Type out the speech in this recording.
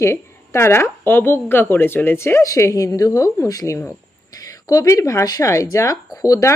তারা অবজ্ঞা করে চলেছে, সে হিন্দু হোক মুসলিম হোক। কবির ভাষায় যা খোদা।